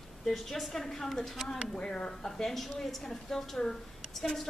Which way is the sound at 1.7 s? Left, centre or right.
Left.